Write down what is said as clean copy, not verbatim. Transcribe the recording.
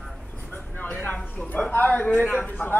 No, you don't have to show me. All right,